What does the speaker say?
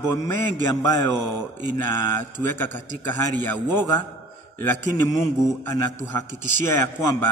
Mengi ambayo inatuweka katika hali ya uoga, lakini Mungu anatuhakikishia ya kwamba.